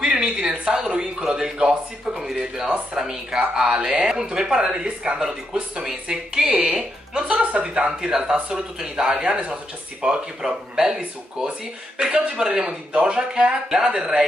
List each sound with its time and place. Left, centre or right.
0.0 s speech: centre
12.0 s speech: centre